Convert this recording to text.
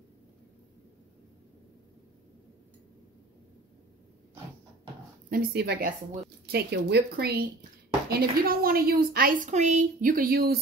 Let me see if I got some whipped. Take your whipped cream. And if you don't want to use ice cream, you could use